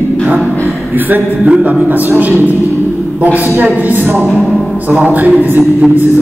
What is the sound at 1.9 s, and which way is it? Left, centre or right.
A man's voice, right.